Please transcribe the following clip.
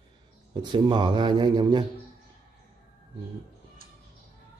Mình sẽ mở ra nhé anh em nhé.